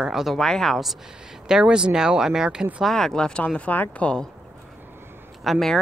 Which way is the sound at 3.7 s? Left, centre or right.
Left.